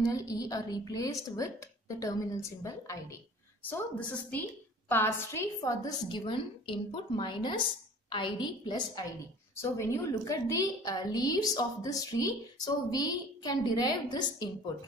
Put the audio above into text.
E are replaced with the terminal symbol ID. So this is the parse tree for this given input minus ID plus ID. So when you look at the leaves of this tree, so we can derive this input.